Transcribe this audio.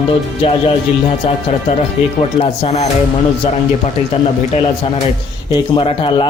ज्या ज्या जिल्ह्याचा खरं तर एकवटला जाणार आहे. मनोज जरांगे पाटील त्यांना भेटायला जाणार आहेत. एक मराठा लाख.